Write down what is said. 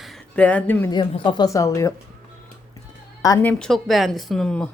Beğendin mi diyorum, kafa sallıyor. Annem çok beğendi sunumumu.